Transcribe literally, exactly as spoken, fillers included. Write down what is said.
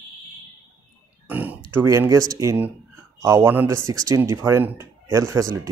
To be engaged in one hundred sixteen different health facility.